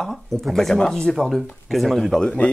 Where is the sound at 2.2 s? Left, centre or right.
Left.